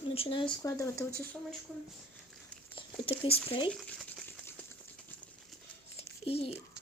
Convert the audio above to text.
Починаю складувати оцю сумочку. Ось такий спрей. І.